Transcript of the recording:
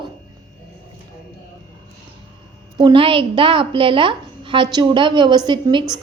पुन्हा एकदा आपल्याला हा चिवडा व्यवस्थित मिक्स.